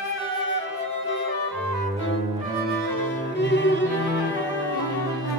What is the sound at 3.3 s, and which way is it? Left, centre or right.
Music, left.